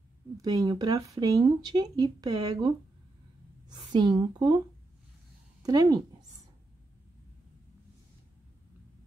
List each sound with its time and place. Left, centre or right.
0.4 s a woman's voice: centre
5.6 s speech: centre